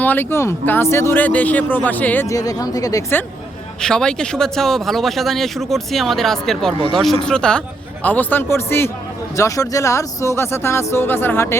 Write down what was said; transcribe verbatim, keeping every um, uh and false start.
আলাইকুম। কাছে দূরে দেশে প্রবাসে যে যেখান থেকে দেখছেন সবাইকে শুভেচ্ছা ও ভালোবাসা জানিয়ে শুরু করছি আমাদের আজকের পর্ব। দর্শক শ্রোতা, অবস্থান করছি যশোর জেলার চৌগাছা থানা চৌগাছার হাটে।